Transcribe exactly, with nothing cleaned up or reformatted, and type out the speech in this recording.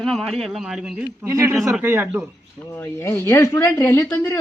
ಮಾಡಿ ಎಲ್ಲ ಮಾಡಿ ಬಂದ್ವಿ. ಇಲ್ಲಿ ಇಡ್ರಿ ಸರ್ ಕೈ ಅಡ್ಡು. ಏನ್ ಸ್ಟೂಡೆಂಟ್ ರೀ, ಎಲ್ಲಿ ತಂದಿರಿ?